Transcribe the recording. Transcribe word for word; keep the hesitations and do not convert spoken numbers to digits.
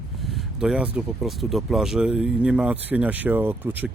Dojazdu po prostu do plaży i nie martwienia się o kluczyki.